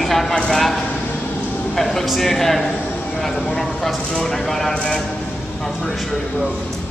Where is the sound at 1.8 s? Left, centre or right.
Centre.